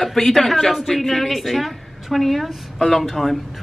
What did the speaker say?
But you don't just do QVC. 20 years? A long time.